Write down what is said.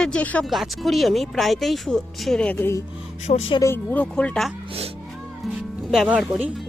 যেসব গাছ করি আমি প্রায়তেই সর্ষের এই গুঁড়ো খোলটা ব্যবহার করি।